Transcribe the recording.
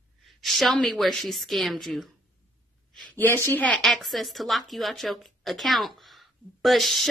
Show me where she scammed you. Yeah, she had access to lock you out your account, but